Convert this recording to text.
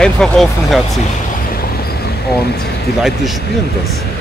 Einfach offenherzig. Und die Leute spüren das.